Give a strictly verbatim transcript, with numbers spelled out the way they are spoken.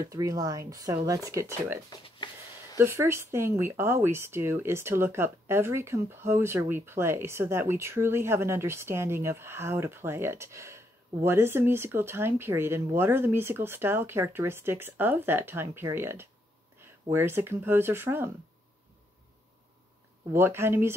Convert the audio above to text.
Three lines, so let's get to it. The first thing we always do is to look up every composer we play so that we truly have an understanding of how to play it. What is the musical time period and what are the musical style characteristics of that time period? Where's the composer from? What kind of music